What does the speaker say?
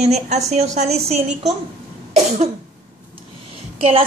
Tiene ácido salicílico, que el